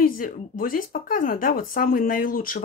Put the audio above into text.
Вот здесь показано, да, вот самый наилучший.